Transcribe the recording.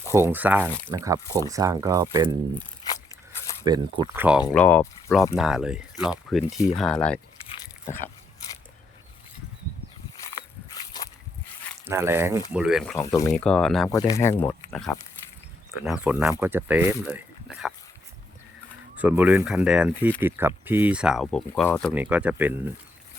โครงสร้างนะครับ โครงสร้างก็เป็นขุดคลองรอบรอบนาเลย รอบพื้นที่5ไร่ นะครับ หน้าแล้งบริเวณคลองตรงนี้ก็น้ำก็จะแห้งหมดนะครับ ส่วนหน้าฝนน้ำก็จะเต็มเลยนะครับ ส่วนบริเวณคันแดนที่ติดกับพี่สาวผมก็ตรงนี้ก็จะเป็น